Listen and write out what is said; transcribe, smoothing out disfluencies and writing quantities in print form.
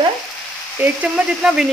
1 चम्मच जितना विनेगर।